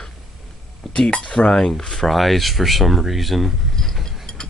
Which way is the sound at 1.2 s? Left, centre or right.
Left.